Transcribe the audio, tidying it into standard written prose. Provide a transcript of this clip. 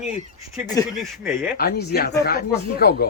Ani z ciebie się nie śmieję. Ani z Jacka, ani z nikogo.